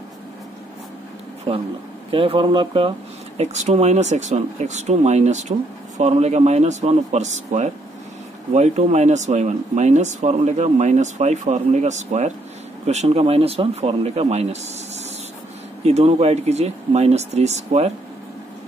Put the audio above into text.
Formula क्या है? Formula आपका x2 minus x1, x2 minus 2, फॉर्मूले का -1 ऊपर square, y2 minus y1 minus फॉर्मूले का -5 फॉर्मूले का स्क्वायर, क्वेश्चन का -1 फॉर्मूले का माइनस, ये दोनों को ऐड कीजिए -3 स्क्वायर।